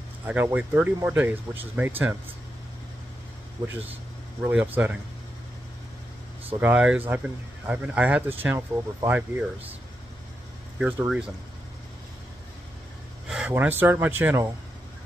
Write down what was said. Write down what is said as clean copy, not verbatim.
I gotta wait 30 more days, which is May 10th, which is really upsetting. So guys, I had this channel for over 5 years. Here's the reason. When I started my channel,